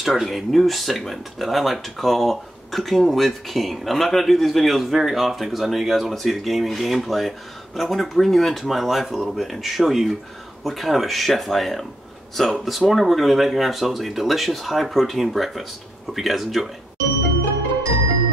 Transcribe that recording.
Starting a new segment that I like to call Cooking with King. And I'm not going to do these videos very often because I know you guys want to see the gaming gameplay, but I want to bring you into my life a little bit and show you what kind of a chef I am. So this morning we're going to be making ourselves a delicious high-protein breakfast. Hope you guys enjoy.